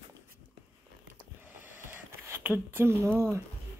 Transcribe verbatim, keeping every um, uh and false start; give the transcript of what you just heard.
Тут темно.